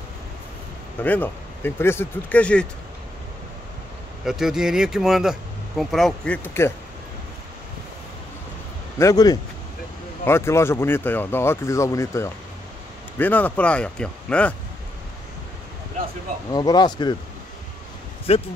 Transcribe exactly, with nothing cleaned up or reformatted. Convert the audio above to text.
Tá vendo? Tem preço de tudo que é jeito. É o teu dinheirinho que manda comprar o que tu quer. Né, guri? Olha que loja bonita aí, ó. Olha que visual bonito aí, ó. Bem na praia aqui, ó, né? Um abraço, irmão. Um abraço, querido. Sempre.